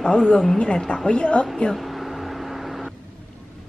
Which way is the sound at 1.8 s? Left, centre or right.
Centre.